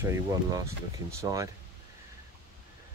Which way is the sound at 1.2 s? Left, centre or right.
Centre.